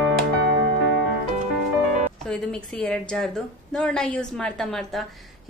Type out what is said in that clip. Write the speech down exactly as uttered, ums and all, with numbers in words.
So ಇದು mixie ಎರಡು ಜಾರ್ದು. ನೋಡೋಣ ಯೂಸ್ ಮಾಡ್ತಾ ಮಾಡ್ತಾ.